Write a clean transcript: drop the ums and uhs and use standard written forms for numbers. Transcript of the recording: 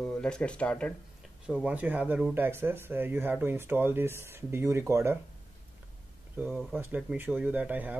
Let's get started. So once you have the root access, you have to install this DURecorder. So first let me show you that I have